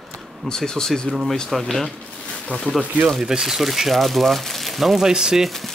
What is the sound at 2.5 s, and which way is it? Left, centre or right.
Speech, left.